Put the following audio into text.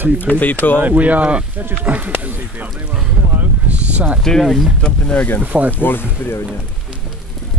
People. We are sat in Jump in there again. The fire pit. Wallace is videoing you.